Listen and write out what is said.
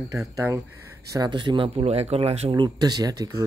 Datang 150 ekor langsung ludes ya di.